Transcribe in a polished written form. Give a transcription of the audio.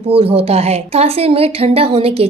होता है। तासीर में ठंडा होने के।